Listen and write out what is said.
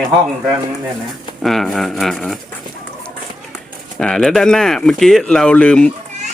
ห้องรังเนี่ยนะ แล้วด้านหน้าเมื่อกี้เราลืม